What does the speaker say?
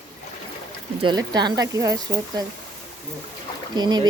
জলের টানটা কীভাবে স্রোতটা টেনে।